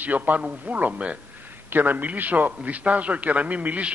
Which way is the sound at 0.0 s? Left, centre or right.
Right.